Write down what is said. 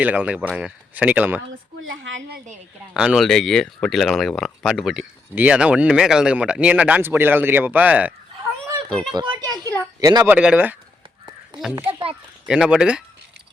போட்டியில் கலந்துக்க போகிறாங்க சனிக்கிழமை. அவங்க ஸ்கூல்ல ஆனுவல் டே வைக்கிறாங்க. ஆனுவல் டேக்கு போட்டியில் கலந்துக்க போகிறான், பாட்டு போட்டி. தியா தான் ஒன்றுமே கலந்துக்க மாட்டான். நீ என்ன டான்ஸ் போட்டியில் கலந்துக்கிறியா பாப்பா? சூப்பர். என்ன பாட்டு காடுவ? என்ன பாட்டுக்கு?